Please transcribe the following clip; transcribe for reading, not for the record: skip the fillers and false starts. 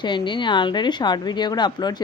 చేయండి. నేను already short video కూడా అప్లోడ్.